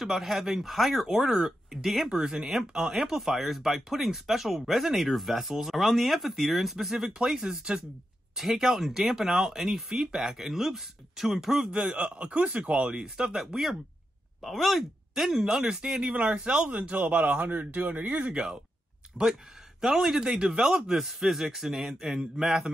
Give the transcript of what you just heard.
About having higher order dampers and amplifiers by putting special resonator vessels around the amphitheater in specific places to take out and dampen out any feedback and loops to improve the acoustic quality, stuff that we are really didn't understand even ourselves until about 100, 200 years ago. But not only did they develop this physics and mathematics